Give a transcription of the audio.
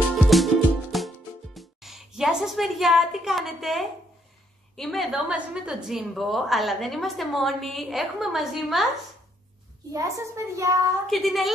Γεια σας παιδιά, τι κάνετε; Είμαι εδώ μαζί με τον Τζίμπο, αλλά δεν είμαστε μόνοι. Έχουμε μαζί μας... Γεια σας παιδιά! Και την